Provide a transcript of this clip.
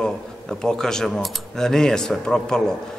Da pokažemo da nije sve propalo.